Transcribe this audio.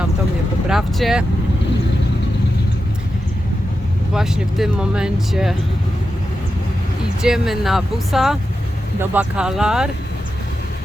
To mnie poprawcie. Właśnie w tym momencie idziemy na busa do Bacalar.